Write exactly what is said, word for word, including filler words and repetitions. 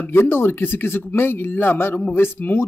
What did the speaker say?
எந்த ஒரு கிசு கிசுக்குமே இல்லாம ரொம்பவே ஸ்மூத்.